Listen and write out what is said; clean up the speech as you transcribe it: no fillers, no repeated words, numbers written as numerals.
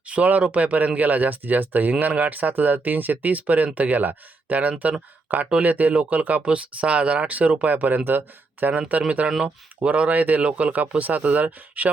16 रुपयापर्यंत गेला जास्तीत जास्त. हिंगणघाट 7330पर्यंत गेला. त्यानंतर काटोल येथे लोकल कापूस 6800 रुपयापर्यंत. त्यानंतर मित्रांनो, वरोरा येथे लोकल कापूस 7100.